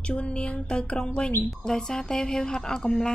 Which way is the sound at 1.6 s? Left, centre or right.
Centre.